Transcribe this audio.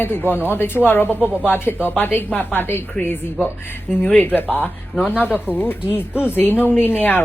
သူပေါ့နော်တချို့ကတော့ပပပပဖြစ်တော့ပါတိတ်မပါတိတ် crazy ပေါ့လူမျိုးတွေအတွက်ပါနော်နောက်တစ်ခုဒီသူ့ဈေးနှုန်းလေးနဲ့။